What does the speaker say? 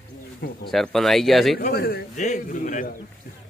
સરપંચ આવી ગયા છે.